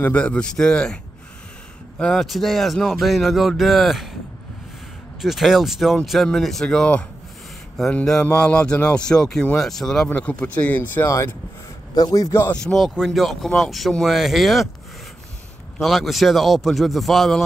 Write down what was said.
In a bit of a state. Today has not been a good day. Just hailstone 10 minutes ago, and my lads are now soaking wet, so they're having a cup of tea inside. But we've got a smoke window to come out somewhere here. Now, like we say, that opens with the fire alarm.